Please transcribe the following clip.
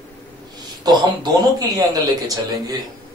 तो हम दोनों के लिए एंगल लेके चलेंगे।